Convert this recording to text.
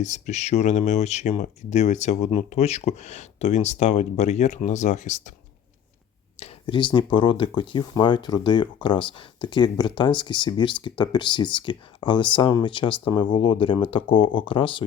З прищуреними очима і дивиться в одну точку, то він ставить бар'єр на захист. Різні породи котів мають рудий окрас, такі як британські, сибірські та персидські, але самими частими володарями такого окрасу.